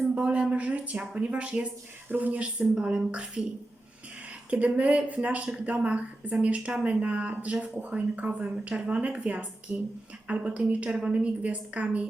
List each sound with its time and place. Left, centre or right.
0.1 s a sound: centre
0.5 s a woman's voice: right
4.5 s a woman's voice: right